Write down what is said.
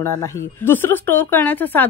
होणार नाही. दुसरं स्टोअर करण्याचं साधन.